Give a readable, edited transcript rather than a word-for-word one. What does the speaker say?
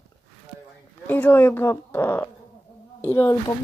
Idag är pappa. Idag är pappa.